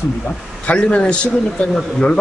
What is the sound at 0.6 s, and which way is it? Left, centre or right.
A man's voice, left.